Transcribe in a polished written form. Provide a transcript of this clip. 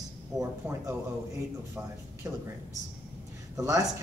or 0.00805 kilograms. The last